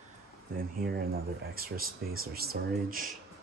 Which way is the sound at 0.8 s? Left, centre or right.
Right.